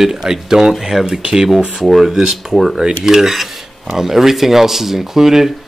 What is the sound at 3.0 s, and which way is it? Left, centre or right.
Speech, centre.